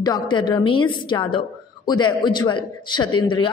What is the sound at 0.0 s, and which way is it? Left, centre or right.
A woman's voice, centre.